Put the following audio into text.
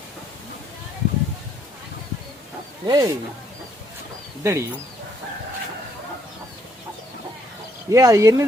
ஏய் இதடி. ஏ அது என்ன?